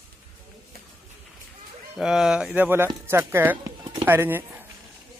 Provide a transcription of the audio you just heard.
ഇതേപോലെ ചക്ക അരിഞ്ഞ്.